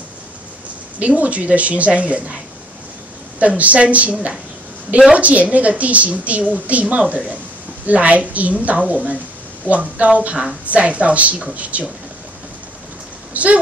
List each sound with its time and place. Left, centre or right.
0.9 s a woman's voice: right
3.3 s a woman's voice: right
13.3 s speech: right